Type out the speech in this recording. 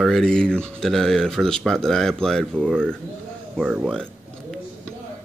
Already that I for the spot that I applied for, or what?